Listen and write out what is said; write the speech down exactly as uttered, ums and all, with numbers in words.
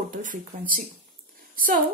Total frequency. So